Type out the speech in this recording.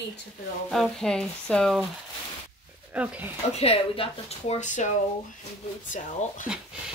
Tip it over. Okay, so, okay. Okay, we got the torso and boots out.